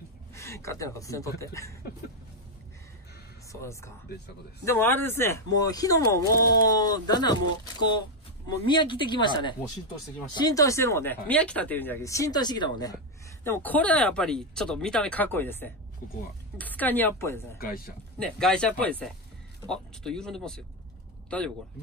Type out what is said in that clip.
勝手なことせんとって。そうですか。デジタルです。でもあれですね、もう日野ももう、だんだんもう、こう、もう見飽きてきましたね。はい、もう浸透してきました。浸透してるもんね。はい。見飽きたっていうんじゃなくて、浸透してきたもんね。はい。でもこれはやっぱり、ちょっと見た目かっこいいですね。ここは。スカニアっぽいですね。外車。ね、外車っぽいですね。あ、ちょっと緩んでますよ。大丈夫これ。